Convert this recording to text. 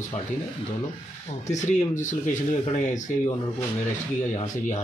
Party ने दो लोग। तीसरी हम जिस लोकेशन पे खड़े हैं इसके भी ऑनर को अरेस्ट किया, यहाँ से भी।